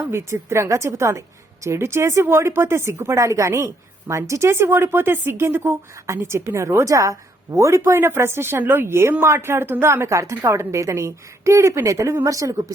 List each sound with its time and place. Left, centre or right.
0.1 s speech: right